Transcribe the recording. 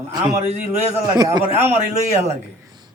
আমার এই যে লইয়া যা লাগে, আবার আমারই লইয়া লাগে।